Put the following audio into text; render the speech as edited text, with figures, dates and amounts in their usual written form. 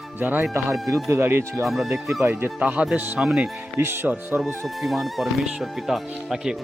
যারাই তাহার বিরুদ্ধে দাঁড়িয়েছিল, আমরা দেখতে পাই যে তাহাদের সামনে ঈশ্বর সর্বশক্তিমান পরমেশ্বর পিতা তাকে।